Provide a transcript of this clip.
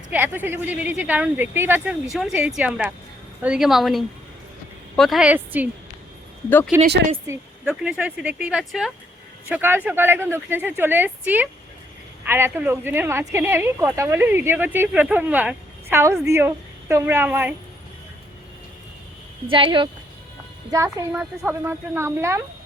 আজকে এত সেজে গুজে বেরিয়েছি কারণ দেখতেই পাচ্ছ ভীষণ সেজেছি আমরা। ওদিকে মামনি, কোথায় এসছি? দক্ষিণেশ্বর এসছি, দক্ষিণেশ্বর এসছি, দেখতেই পাচ্ছ। সকাল সকাল একদম দক্ষিণেশ্বর চলে এসেছি। আর এত লোকজনের মাঝখানে আমি কথা বলে ভিডিও করছি এই প্রথমবার, সাহস দিও তোমরা আমায়। যাই হোক, যা সেই মাত্র সবে মাত্র নামলাম।